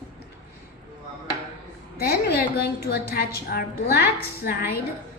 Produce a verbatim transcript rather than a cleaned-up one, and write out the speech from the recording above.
Then we are going to attach our black side.